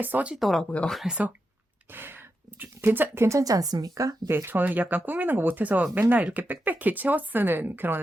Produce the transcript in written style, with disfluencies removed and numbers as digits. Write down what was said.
써지더라고요. 그래서 괜찮지 않습니까? 네, 저는 약간 꾸미는 거 못해서 맨날 이렇게 빽빽히 채워 쓰는 그런.